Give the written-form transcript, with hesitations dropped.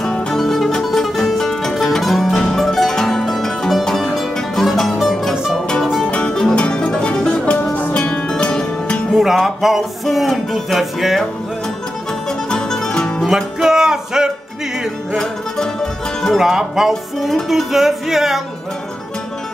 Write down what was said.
Morava ao fundo da viela, numa casa pequenina. Morava ao fundo da viela.